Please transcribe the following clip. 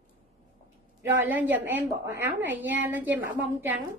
Rồi lên giùm em bộ áo này nha, lên cho em mã bông trắng.